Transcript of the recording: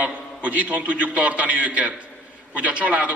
Hogy itthon tudjuk tartani őket, hogy a családok.